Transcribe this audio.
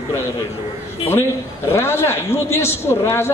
कुरा गरेर हिँड्नुभयो। भने राजा, यो देशको राजा।